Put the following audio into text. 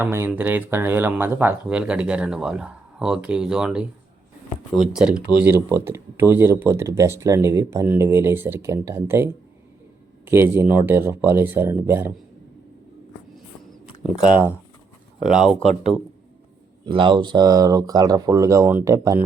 అయింది. రైతు 12,000 అమ్మది 11,000కి అడిగారండి వాళ్ళు. ఓకే, ఇవి చూడండి. ఇవి వచ్చేసరికి 2043, 2043 బెస్ట్లు అండి ఇవి. 12,000 వేసారు కింట, అంతే. కేజీ 120 రూపాయలు వేసారండి బేరం. ఇంకా లావు కట్టు, లావు కలర్ఫుల్గా ఉంటే 12.